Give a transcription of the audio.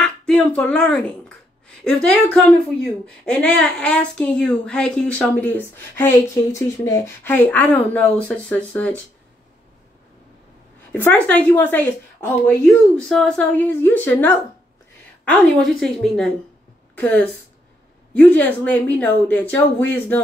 Them for learning. If they're coming for you and they are asking you, hey, can you show me this? Hey, can you teach me that? Hey, I don't know such, such, such. The first thing you want to say is, oh, well, you so-and-so, you should know. I don't even want you to teach me nothing, because you just let me know that your wisdom